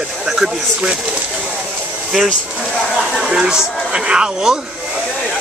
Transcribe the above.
That could be a squid. There's an owl.